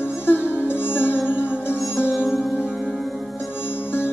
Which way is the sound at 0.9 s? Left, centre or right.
Left.